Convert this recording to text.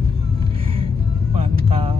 Mantap.